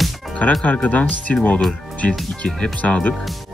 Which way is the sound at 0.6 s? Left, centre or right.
Left.